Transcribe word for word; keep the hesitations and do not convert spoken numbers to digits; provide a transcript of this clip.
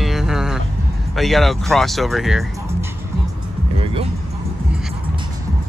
Oh, you gotta cross over here. Here we go.